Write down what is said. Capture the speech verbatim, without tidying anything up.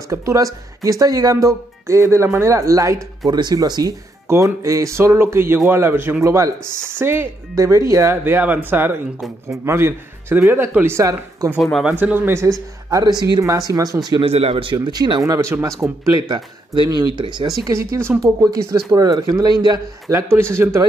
Capturas y está llegando eh, de la manera light, por decirlo así, con eh, solo lo que llegó a la versión global. Se debería de avanzar, en, más bien, se debería de actualizar conforme avancen los meses a recibir más y más funciones de la versión de China, una versión más completa de M I U I trece. Así que si tienes un Poco X tres Pro de la región de la India, la actualización te va a